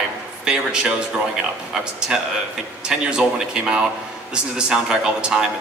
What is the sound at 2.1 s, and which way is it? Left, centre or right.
A man's voice, centre.